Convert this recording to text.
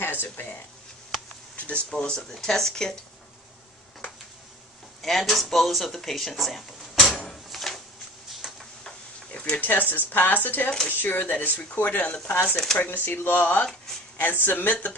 Hazard bag to dispose of the test kit and dispose of the patient sample. If your test is positive, assure that it's recorded on the positive pregnancy log and submit the